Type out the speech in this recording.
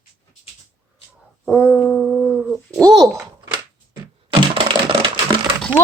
오!